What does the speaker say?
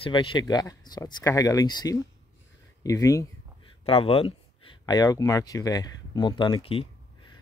Você vai chegar, só descarregar lá em cima e vir travando. Aí a hora que o Marco estiver montando aqui,